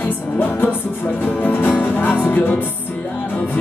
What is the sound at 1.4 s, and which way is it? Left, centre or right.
Music, left.